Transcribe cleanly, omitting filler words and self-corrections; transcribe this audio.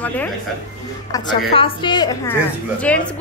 আমাদের। আচ্ছা, ফার্স্টে হ্যাঁ জেন্টস।